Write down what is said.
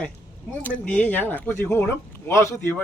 มึงมันหนีหยังล่ะกูสิฮู้นำหัวสุติว่า